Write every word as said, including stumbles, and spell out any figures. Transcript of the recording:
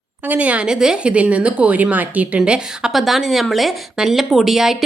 അങ്ങനെ ഞാനിത് ഇതിൽ നിന്ന് കോരി മാറ്റിയിട്ടുണ്ട്. അപ്പോൾ അതാണ് നമ്മൾ നല്ല പൊടിയായിട്ട്.